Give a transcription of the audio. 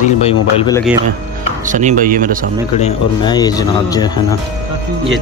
आदिल भाई मोबाइल पे लगे हुए हैं, सनी भाई ये मेरे सामने खड़े हैं और मैं ये जनाब जो है ना ये।